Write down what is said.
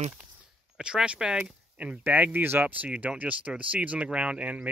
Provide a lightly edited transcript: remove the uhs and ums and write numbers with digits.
A trash bag and bag these up so you don't just throw the seeds on the ground and